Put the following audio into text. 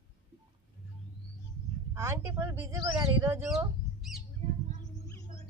Aunty full బిజీగా ఉన్నారు ఈరోజు.